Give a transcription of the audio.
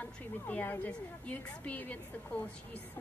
Country with the elders, you experience the course, you.